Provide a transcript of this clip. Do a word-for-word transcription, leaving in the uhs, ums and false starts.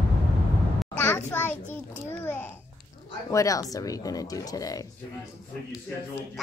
That's why you do it. What else are we gonna do today?